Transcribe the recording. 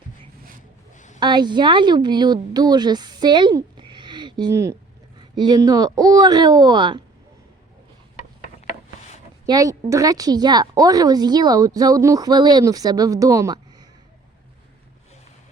А я люблю дуже сильно Орео. До речі, я Орео з'їла за одну хвилину в себе вдома.